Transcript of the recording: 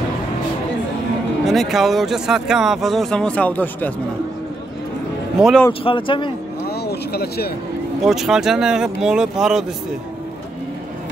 Mana kalgovcha 100 kam 7000 somon savdo shudasi mana. Moli ovchiqalachami? Ha, ovchiqalacha. Ovchiqalachani moli parodisti.